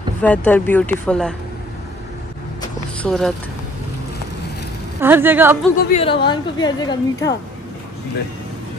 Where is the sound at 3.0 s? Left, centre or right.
Centre.